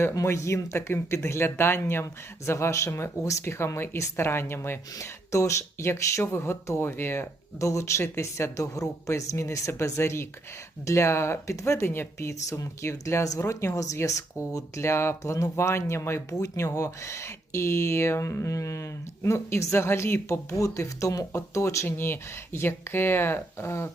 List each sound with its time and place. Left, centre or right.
0.3 s speech: left
4.9 s speech: left
16.4 s speech: left